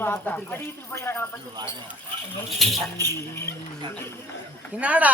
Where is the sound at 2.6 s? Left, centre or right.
Centre.